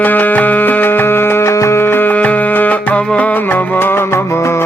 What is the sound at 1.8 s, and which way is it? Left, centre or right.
Music, left.